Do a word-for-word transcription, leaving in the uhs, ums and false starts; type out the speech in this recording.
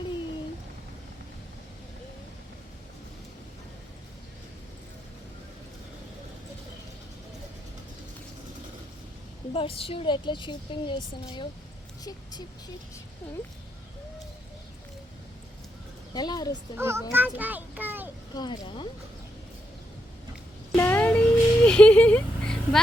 Birds చూడు ఎట్లా చిర్పింగ్ చేస్తున్నాయో. చిక్ చిక్ చిక్. ఎలా అరుస్తున్నాయి బర్డ్స్? కారా? డాడీ.